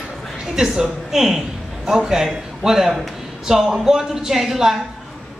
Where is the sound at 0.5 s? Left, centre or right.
Centre.